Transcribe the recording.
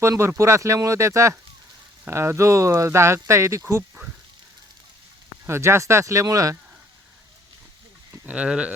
पण भरपूर असल्यामुळं त्याचा जो दाहकता आहे ती खूप जास्त असल्यामुळं.